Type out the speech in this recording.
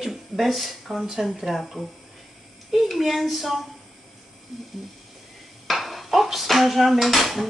Bez koncentratu. I mięso obsmażamy.